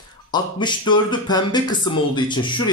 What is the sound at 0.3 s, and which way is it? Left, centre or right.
Speech, centre.